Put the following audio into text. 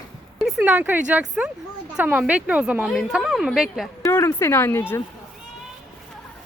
Hangisinden kayacaksın? Burada. Tamam, bekle o zaman beni, tamam mı? Bekle. Diyorum seni anneciğim.